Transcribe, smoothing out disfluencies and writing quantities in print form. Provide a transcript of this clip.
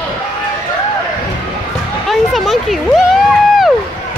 Oh, he's a monkey. Woo!